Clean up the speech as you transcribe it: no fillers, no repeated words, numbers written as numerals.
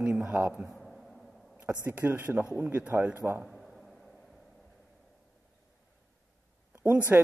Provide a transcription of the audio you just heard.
Haben, als die Kirche noch ungeteilt war. Unzählige